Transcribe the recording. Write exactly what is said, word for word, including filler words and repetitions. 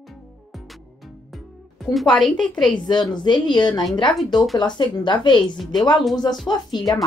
Com quarenta e três anos, Eliana engravidou pela segunda vez e deu à luz a sua filha.